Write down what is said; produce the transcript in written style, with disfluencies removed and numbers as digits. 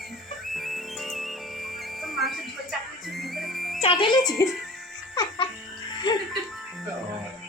চাটেলেছিস?